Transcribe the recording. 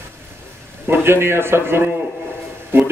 पूजनीय सद्गुरू.